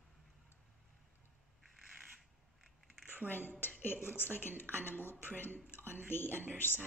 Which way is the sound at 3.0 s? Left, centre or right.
Right.